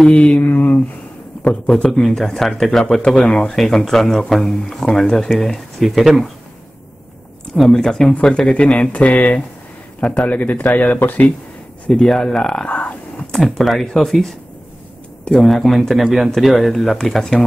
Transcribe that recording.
Y por supuesto, mientras está el teclado puesto, podemos seguir controlando con el dedo si queremos. La aplicación fuerte que tiene la tablet que te trae ya de por sí sería el Polaris Office. Como ya comenté en el vídeo anterior, es la aplicación.